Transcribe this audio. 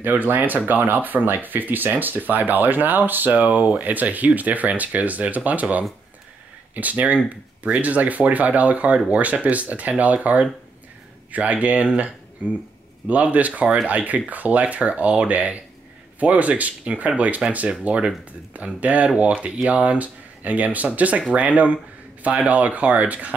Those lands have gone up from like 50 cents to $5 now, so it's a huge difference because there's a bunch of them. Ensnaring Bridge is like a $45 card. Warstep is a $10 card. Dragon, love this card. I could collect her all day. Foil is incredibly expensive. Lord of the Undead, Walk the Eons, and again, some just like random $5 cards.